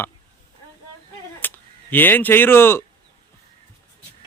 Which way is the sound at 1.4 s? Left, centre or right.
Centre.